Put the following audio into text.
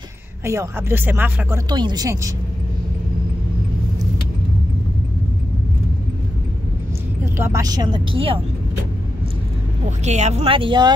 Aí, ó, abriu o semáforo, agora eu tô indo, gente. Eu tô abaixando aqui, ó. Porque Ave Maria,